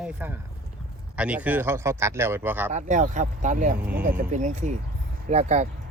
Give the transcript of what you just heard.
ซ่า อันนี้คือเขาตัดแล้วแม่นบ่ครับ ตัดแล้วครับ ตัดแล้วมันก็จะเป็นจังซี่ แล้วก็